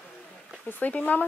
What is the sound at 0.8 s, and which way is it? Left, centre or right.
Speech, left.